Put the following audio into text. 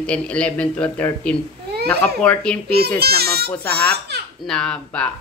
10, 11, 12, 13. Naka 14 pieces naman po sa half na box.